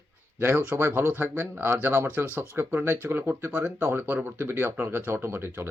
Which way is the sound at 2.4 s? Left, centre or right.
Right.